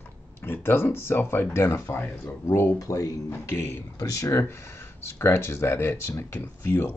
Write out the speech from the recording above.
It doesn't self-identify as a role-playing game, but it sure scratches that itch and it can feel